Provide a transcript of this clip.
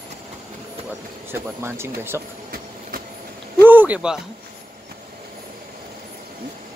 Bisa buat mancing besok. Oke, Pak.